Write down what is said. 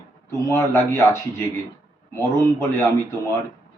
তোমার লাগি আছি জেগে, মরণ বলে আমি তোমার।